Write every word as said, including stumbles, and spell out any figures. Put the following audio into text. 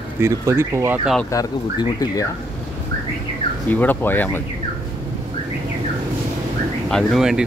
തിരുപ്പതി പോവാത്ത ആൾക്കാർക്ക് ബുദ്ധിമുട്ടില്ല, ഇവിടെ പോയാൽ മതി. അതിനു വേണ്ടി.